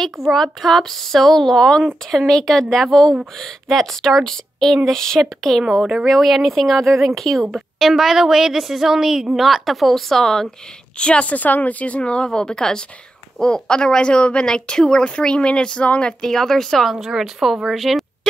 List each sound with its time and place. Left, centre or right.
0.2 s a woman's voice: centre
11.0 s a woman's voice: left
11.2 s speech: left
12.0 s a woman's voice: left
16.2 s speech: centre
16.9 s a woman's voice: centre
17.7 s a sound: centre